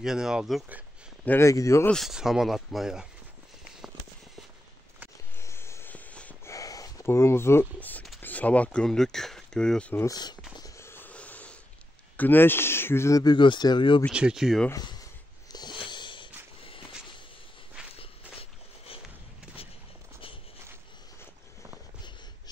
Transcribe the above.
Yine aldık. Nereye gidiyoruz? Saman atmaya. Borumuzu sabah gömdük. Görüyorsunuz. Güneş yüzünü bir gösteriyor, bir çekiyor.